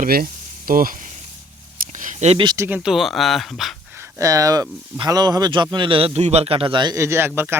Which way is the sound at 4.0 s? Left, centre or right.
Right.